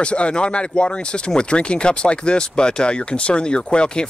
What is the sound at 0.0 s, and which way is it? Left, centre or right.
Speech, left.